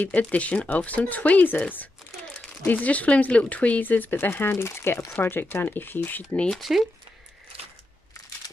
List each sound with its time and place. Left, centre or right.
0.0 s speech: left
2.6 s speech: left
5.2 s speech: left
6.5 s speech: centre